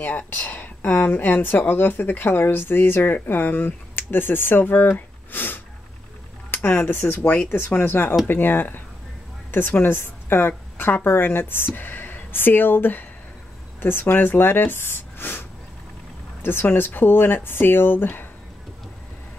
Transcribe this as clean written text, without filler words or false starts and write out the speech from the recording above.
Yet. And so I'll go through the colors. These are, this is silver. This is white. This one is not open yet. This one is copper and it's sealed. This one is lettuce. This one is pool and it's sealed.